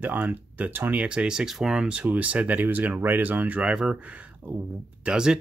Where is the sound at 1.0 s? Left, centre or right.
Centre.